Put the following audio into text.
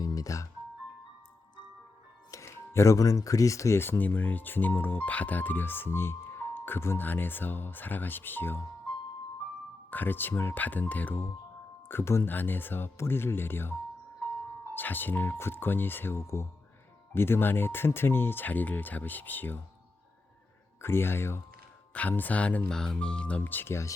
입니다. 여러분은 그리스도 예수님을 주님으로 받아들였으니 그분 안에서 살아가십시오. 가르침을 받은 대로 그분 안에서 뿌리를 내려 자신을 굳건히 세우고 믿음 안에 튼튼히 자리를 잡으십시오. 그리하여 감사하는 마음이 넘치게 하시고.